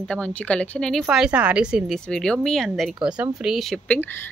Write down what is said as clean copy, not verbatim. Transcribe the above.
ఇంత మంచి collection, any 5 sarees in this video మీ అందరి కోసం ఫ్రీ షిప్పింగ్.